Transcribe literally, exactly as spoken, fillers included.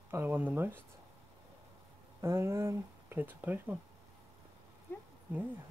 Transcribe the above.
I won the most. And then played some Pokemon. Yeah. Yeah.